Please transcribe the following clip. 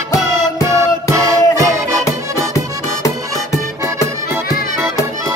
Un, dos, tres.